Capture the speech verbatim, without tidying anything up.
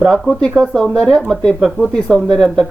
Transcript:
ಪ್ರಾಕೃತಿಕ ಸೌಂದರ್ಯ ಮತ್ತು ಪ್ರಕೃತಿ ಸೌಂದರ್ಯ.